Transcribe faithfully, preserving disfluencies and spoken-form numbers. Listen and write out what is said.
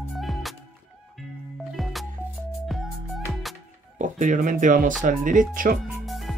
Posteriormente vamos al derecho.